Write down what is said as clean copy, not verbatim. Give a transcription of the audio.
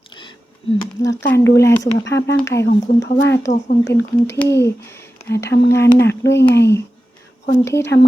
แล้วการดูแลสุขภาพร่างกายของคุณเพราะว่าตัวคุณเป็นคนที่ ทำงานหนักด้วยไง คนที่ทำ